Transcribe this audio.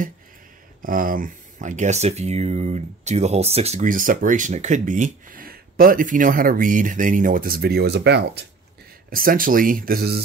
I guess if you do the whole 6 degrees of separation, it could be. But if you know how to read, then you know what this video is about. Essentially, this is